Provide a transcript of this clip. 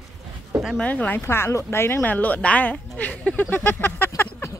តែមើលកន្លែងផ្លាកលក់ដីហ្នឹងនៅលក់ដែរ។